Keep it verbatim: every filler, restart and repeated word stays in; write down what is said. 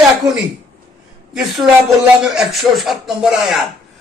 এখনই যে সূরা বললাম একশো সাত নম্বর আয়াত।